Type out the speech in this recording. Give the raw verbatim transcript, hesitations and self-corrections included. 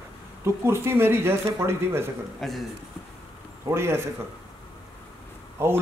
तू कुर्सी मेरी जैसे पड़ी थी वैसे कर। अच्छा जी। थोड़ी ऐसे कर। और।